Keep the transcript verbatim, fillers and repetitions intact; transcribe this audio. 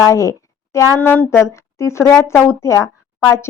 आहे. त्यानंतर तिसऱ्या, चौथ्या, पाचव्या.